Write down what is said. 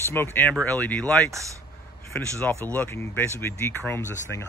Smoked amber LED lights. Finishes off the look and basically dechromes this thing